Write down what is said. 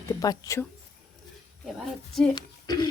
দেখতে পাচ্ছ। এবার হচ্ছে।